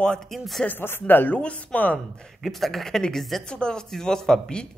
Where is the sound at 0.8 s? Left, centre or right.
Left.